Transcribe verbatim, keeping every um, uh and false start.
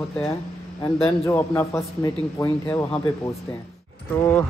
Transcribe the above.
होते हैं and then जो अपना first meeting point है वहाँ पे पहुँचते हैं। तो।